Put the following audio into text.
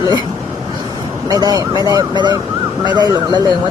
เลย ไม่ได้หลงระเริงว่า